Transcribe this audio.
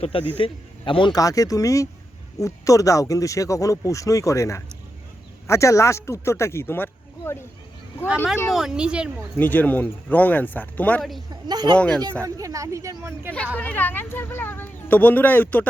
উত্তরটা দিতে। এমন কাকে তুমি উত্তর দাও কিন্তু সে কখনো প্রশ্নই করে না? আচ্ছা, লাস্ট উত্তরটা কি তোমার? ঘড়ি। আমার মন, নিজের মন। নিজের মন, রং অ্যান্সার। তোমার? ঘড়ি। না, নিজের রং অ্যান্সার। মনকে না, নিজের মনকে না। রং অ্যান্সার বলে। তো বন্ধুরা, এই উত্তরটা।